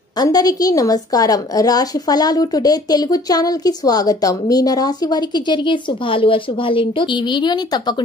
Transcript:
అందరికీ నమస్కారం. రాశి ఫలాలు టుడే తెలుగు ఛానల్ కి స్వాగతం. మీన రాశి వారికి జరిగే శుభాలు అశుభాలేంటో ఈ వీడియోని తప్పకుండా.